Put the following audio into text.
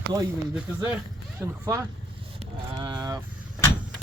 То именно ДТЗ, Шенфа.